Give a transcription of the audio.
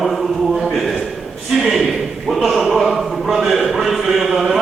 Можуть було робити. Всі винні. Бо то, що Бродівський район.